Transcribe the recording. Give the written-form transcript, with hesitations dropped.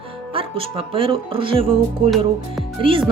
Аркуш паперу рожевого кольору, різного.